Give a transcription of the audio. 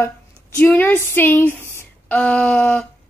Junior sings.